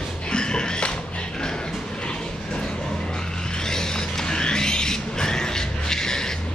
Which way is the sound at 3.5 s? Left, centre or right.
Centre.